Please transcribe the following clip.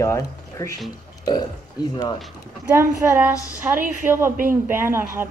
God. Christian. He's not. Damn fat ass, how do you feel about being banned on Hot